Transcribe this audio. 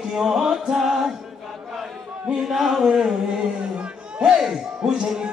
Kiota mimi na wewe, hey, uje.